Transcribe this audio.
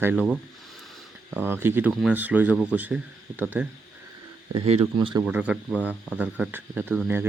চাই ল'ব কি কি ডকুমেণ্টছ লৈ যাব কৈছে তাতে। সেই documents, voter card বা আধাৰ কাৰ্ড ইয়াতে ধুনীয়াকৈ।